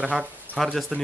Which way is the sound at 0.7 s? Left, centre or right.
Centre.